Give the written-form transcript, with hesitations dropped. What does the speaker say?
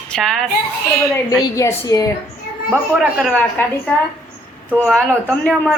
છાશ. આપણે બધા બેસી ગયા છીએ બપોરા કરવા કાદિકા. તો હાલો, તમને અમારો.